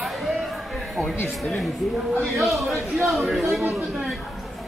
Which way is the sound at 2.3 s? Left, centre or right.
Centre.